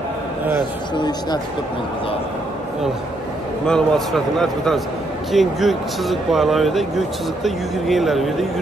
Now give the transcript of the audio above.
Evet. Shuni ishlatib turibmiz biz hozir. Ma'lumot sifatida aytib o'tamiz. Keyin go'k chiziq bor, bu yerda go'k chiziqda yugurganlar, bu yerda.